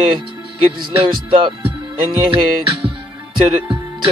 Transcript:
Yeah, get these lyrics stuck in your head. To the.